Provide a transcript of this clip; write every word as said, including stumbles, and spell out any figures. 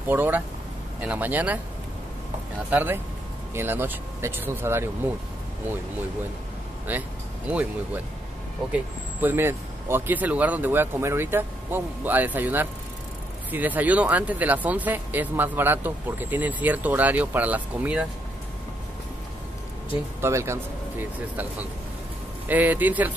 Por hora, en la mañana, en la tarde y en la noche. De hecho es un salario muy, muy, muy bueno, ¿eh? Muy, muy bueno. Ok, pues miren, o aquí es el lugar donde voy a comer ahorita. Voy a desayunar. Si desayuno antes de las once es más barato porque tienen cierto horario para las comidas. Sí, todavía alcanza. Sí, sí, hasta las once. Eh, tienen cierto